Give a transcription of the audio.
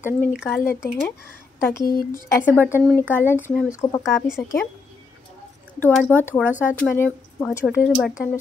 बर्तन में निकाल लेते हैं, ताकि ऐसे बर्तन में निकाल लें जिसमें हम इसको पका भी सकें। तो आज बहुत थोड़ा सा, तो मैंने बहुत छोटे से बर्तन में।